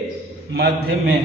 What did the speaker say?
मध्य में।